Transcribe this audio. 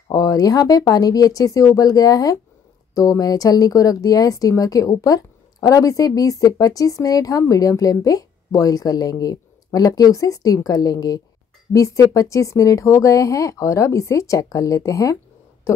और यहाँ पे पानी भी अच्छे से उबल गया है, तो मैंने छलनी को रख दिया है स्टीमर के ऊपर और अब इसे 20 से 25 मिनट हम मीडियम फ्लेम पे बॉईल कर लेंगे, मतलब कि उसे स्टीम कर लेंगे। 20 से 25 मिनट हो गए हैं और अब इसे चेक कर लेते हैं। तो